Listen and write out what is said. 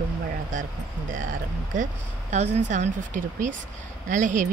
ரொம்ப அழகாக இருக்கும் இந்த ஆரமுக்கு. 1750 ருபீஸ். நல்ல ஹெவி.